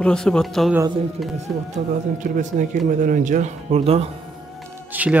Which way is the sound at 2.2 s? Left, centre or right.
Centre.